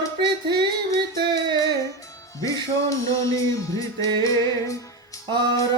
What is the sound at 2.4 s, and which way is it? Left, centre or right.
Music, left.